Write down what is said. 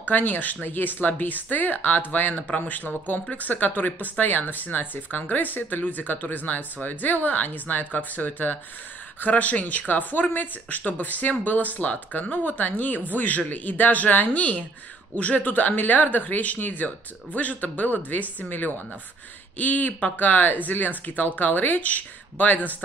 Конечно, есть лоббисты от военно-промышленного комплекса, которые постоянно в Сенате и в Конгрессе. Это люди, которые знают свое дело, они знают, как все это хорошенечко оформить, чтобы всем было сладко. Ну вот они выжили, и даже они, уже тут о миллиардах речь не идет. Выжато было 200 миллионов. И пока Зеленский толкал речь, Байден